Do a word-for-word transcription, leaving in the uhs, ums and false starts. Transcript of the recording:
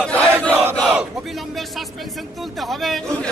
অবিলম্বে সাসপেনশন তুলতে হবে।